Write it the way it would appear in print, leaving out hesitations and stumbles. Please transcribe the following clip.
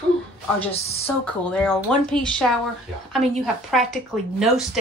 are just so cool. They are one-piece shower. Yeah. I mean, you have practically no steps.